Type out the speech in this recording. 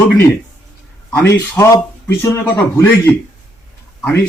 নিয়ে আমি সব পিছনের কথা ভুলে গিয়ে আমি।